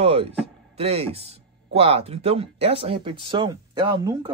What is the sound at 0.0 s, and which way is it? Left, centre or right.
Speech, centre.